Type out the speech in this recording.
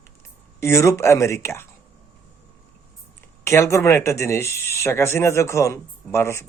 Europe, America. খেয়াল করবেন একটা জিনিস, শেখ হাসিনা যখন